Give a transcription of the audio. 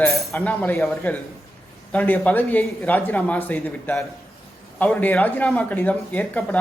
அண்ணாமலை அவர்கள் தன்னுடைய பதவியை ராஜினாமா செய்துவிட்டார். அவருடைய ராஜினாமா கடிதம் ஏற்கப்படாத.